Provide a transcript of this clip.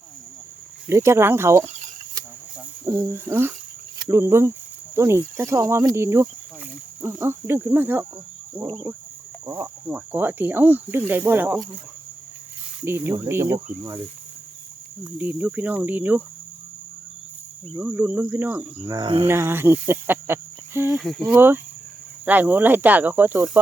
เหลือจักหลังเถา เออ เออ ลุ้นเบิ่ง ตัวนี้ ตาทองว่ามันดิ้นอยู่ เออ เออ ดึงขึ้นมาเถอะ โอ้ โอ้ เกาะหัว เกาะติ เอ้า ดึงได้บ่ล่ะ โอ้ ดิ้นอยู่ ดิ้นอยู่ ขึ้นมาเลย ดิ้นอยู่พี่น้อง ดิ้นอยู่ เออ ลุ้นเบิ่งพี่น้อง น่า นาน โอ้ย ลายหูลายตาก็ขอโทษขอ